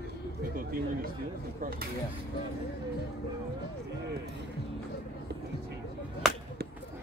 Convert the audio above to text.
But the team only steals and crushes. Yeah.